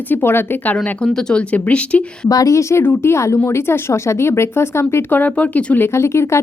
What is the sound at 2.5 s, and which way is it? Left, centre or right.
Speech, left.